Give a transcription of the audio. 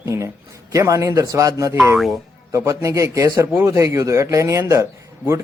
પત્નીને, કેમ આની અંદર સ્વાદ નથી આવ્યો? તો પત્ની કહે, કેસર પૂરું થઈ ગયું હતું એટલે એની અંદર ગુટ.